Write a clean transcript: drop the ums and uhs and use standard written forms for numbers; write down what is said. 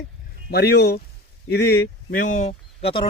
మరియు ఇది మేము గత